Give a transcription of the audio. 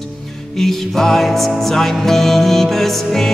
Ich weiß, sein liebes